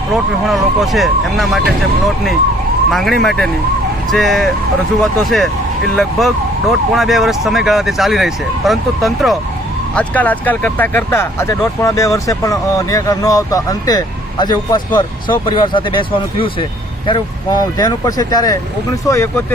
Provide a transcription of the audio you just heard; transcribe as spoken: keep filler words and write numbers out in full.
Plot વિહોણા લોકો છે, એમના માટે જે પ્લોટની માંગણી માટેની જે રજૂઆતો છે એ લગભગ દોઢ પોણા બે વર્ષ સમયગાળાથી ચાલી રહી છે, પરંતુ તંત્ર આજકાલ આજકાલ કરતાં કરતાં આજે દોઢ પોણા બે વર્ષે પણ અ, નિરાકરણ ન આવતા અંતે આજે ઉપવાસ પર સૌ પરિવાર સાથે બેસવાનું થયું છે. ત્યારે અ, ધ્યાન ઉપર છે ત્યારે ઓગણીસો એકોતેર.